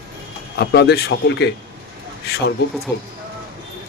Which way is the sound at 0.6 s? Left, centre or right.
Left.